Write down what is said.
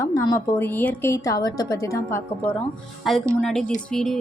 நாம் இப்போ ஒரு இயற்கை தாவரத்தை பற்றி தான் பார்க்க போகிறோம். அதுக்கு முன்னாடி this video.